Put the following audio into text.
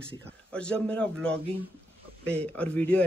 सीखा। और जब मेरा व्लॉगिंग पे और वीडियो।